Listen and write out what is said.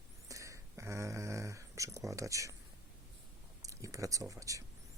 przykładać i pracować.